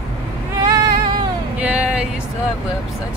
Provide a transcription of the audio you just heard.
Yeah, you still have lips. That's